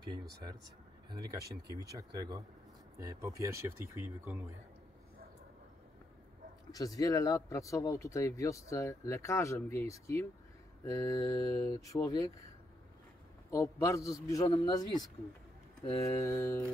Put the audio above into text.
Pieniu serc Henryka Sienkiewicza, którego popiersie w tej chwili wykonuję. Przez wiele lat pracował tutaj w wiosce lekarzem wiejskim człowiek o bardzo zbliżonym nazwisku.